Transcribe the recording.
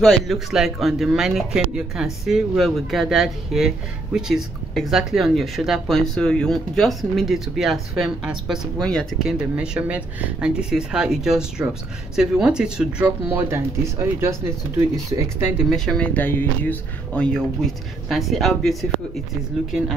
What it looks like on the mannequin. You can see where we gathered here, which is exactly on your shoulder point. So you just need it to be as firm as possible when you're taking the measurement, and this is how it just drops. So if you want it to drop more than this, all you just need to do is to extend the measurement that you use on your waist. You can see how beautiful it is looking.